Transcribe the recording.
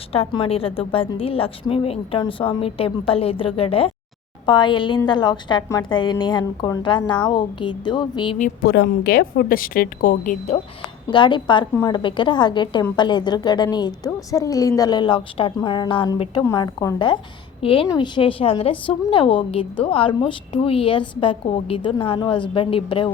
Start ಮಾಡಿರೋದು ಬಂದು ಲಕ್ಷ್ಮೀ ವೆಂಕಟರಮಣ ಸ್ವಾಮಿ temple ಎದುರುಗಡೆ. ಅಪ್ಪ, ಎಲ್ಲಿಂದ ಲಾಗ್ ಸ್ಟಾರ್ಟ್ ಮಾಡ್ತಾಯಿದ್ದೀನಿ ಅಂದ್ಕೊಂಡ್ರೆ, ನಾವು ಹೋಗಿದ್ದು ವಿ.ವಿ. ಪುರಂಗೆ ಫುಡ್ ಸ್ಟ್ರೀಟ್ಗೆ ಹೋಗಿದ್ದು. ಗಾಡಿ ಪಾರ್ಕ್ ಮಾಡಬೇಕಾದ್ರೆ ಹಾಗೆ ಟೆಂಪಲ್ ಎದುರುಗಡೆನೇ ಇತ್ತು. ಸರಿ, ಇಲ್ಲಿಂದಲೇ ಲಾಗ್ ಸ್ಟಾರ್ಟ್ ಮಾಡೋಣ ಅಂದ್ಬಿಟ್ಟು ಮಾಡಿಕೊಂಡೆ. ಏನು ವಿಶೇಷ ಅಂದರೆ, ಸುಮ್ಮನೆ ಹೋಗಿದ್ದು. Almost 2 years back ಹೋಗಿದ್ದು, ನಾನು ಹಸ್ಬೆಂಡ್ ಇಬ್ಬರೇ.